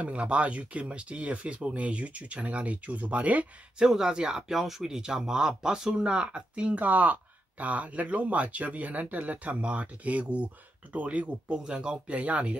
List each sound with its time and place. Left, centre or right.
0.0 s speech: right
3.8 s speech: centre